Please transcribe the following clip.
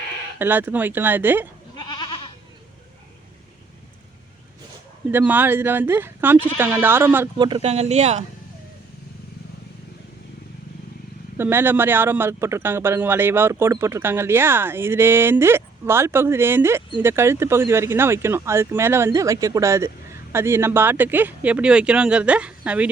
எல்லாத்துக்கும் வைக்கலாம். இது இந்த இதில் வந்து காமிச்சிருக்காங்க, அந்த ஆரோ மார்க் போட்டிருக்காங்க இல்லையா, இந்த மேலே மாதிரி ஆரோ மார்க் போட்டிருக்காங்க பாருங்கள், வளைவாக ஒரு கோடு போட்டிருக்காங்க இல்லையா. இதுலேருந்து வால் பகுதியிலேருந்து இந்த கழுத்து பகுதி வரைக்கும் தான் வைக்கணும், அதுக்கு மேலே வந்து வைக்கக்கூடாது. அது நம்ம ஆட்டுக்கு எப்படி வைக்கிறோங்கிறத நான் வீடியோ.